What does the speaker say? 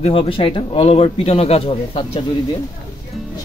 হবে শাড়িটা all over পিটানো কাজ হবে সাচ্চা জরি দিয়ে।